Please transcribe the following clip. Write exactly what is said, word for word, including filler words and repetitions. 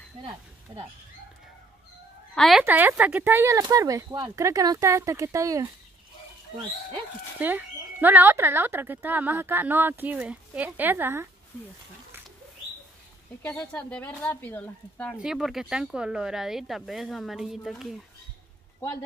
Espera, espera. Ah, esta, esta que está ahí a la par, ve. ¿Cuál? Creo que no está esta que está ahí. ¿Cuál? ¿Esta? Sí. No, la otra, la otra que está más acá. No, aquí, ve. E esa, ajá. Sí, está. Es que se echan de ver rápido las que están. Sí, porque están coloraditas, ve, esa amarillita aquí. ¿Cuál de